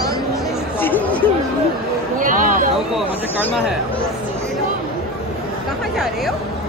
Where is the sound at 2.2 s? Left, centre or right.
Right.